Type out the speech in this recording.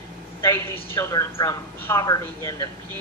save these children from poverty and abuse.